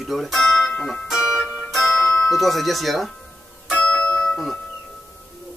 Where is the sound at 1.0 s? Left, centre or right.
Centre.